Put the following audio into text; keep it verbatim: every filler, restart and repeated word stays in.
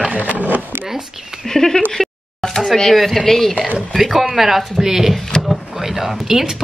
Mask. Alltså gud. Efterbliven. Vi kommer att bli loco idag. Inte.